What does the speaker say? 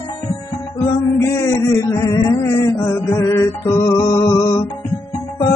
गम घेर लें अगर तो।